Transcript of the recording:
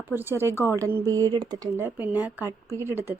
അപ്പോൾ ഒരു ചെറിയ ഗോൾഡൻ ബീഡ് എടുത്തിട്ടുണ്ട്, പിന്നെ കട്ട് ബീഡ് എടുത്തിട്ടുണ്ട്.